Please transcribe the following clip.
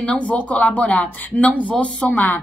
Não vou colaborar, não vou somar.